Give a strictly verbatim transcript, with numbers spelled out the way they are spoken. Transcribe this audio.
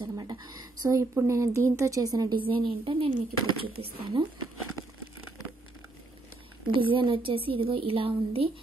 అనమాట. సో ఇప్పుడు నేను దీంతో చేసిన డిజైన్ ఏంటో నేను మీకు ఇప్పుడు చూపిస్తాను. డిజైన్ వచ్చేసి ఇదిగో ఇలా ఉంది.